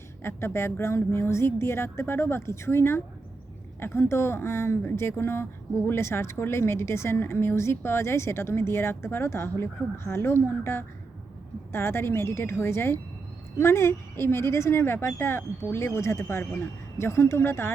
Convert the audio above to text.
একটা background music দিয়ে রাখতে পারো বা কিছুই না। এখন তো যে কোনো গুগলে সার্চ করলেই মেডিটেশন মিউজিক পাওয়া যায়, সেটা তুমি দিয়ে রাখতে পারো, তাহলে খুব ভালো মনটা তাড়াতাড়ি মেডিটেট হয়ে যায়। মানে এই মেডিটেশনের ব্যাপারটা বলে বোঝাতে পারবো না। যখন তোমরা তার।